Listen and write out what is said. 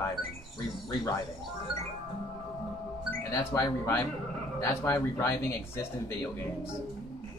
Reviving. And that's why reviving exists in video games.